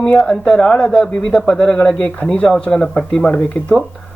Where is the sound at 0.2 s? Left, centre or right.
Centre.